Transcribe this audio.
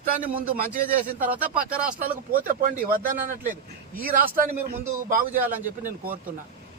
రాష్ట్రాన్ని ముందు మంచిగా చేసిన తర్వాత పక్క రాష్ట్రాలకు పోతే పోండి, వద్దని అనట్లేదు. ఈ రాష్ట్రాన్ని మీరు ముందు బాగు చేయాలని చెప్పి నేను కోరుతున్నా.